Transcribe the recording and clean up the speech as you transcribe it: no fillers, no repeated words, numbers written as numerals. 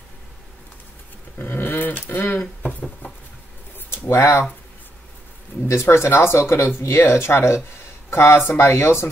Wow. This person also could have, yeah, tried to cause somebody else some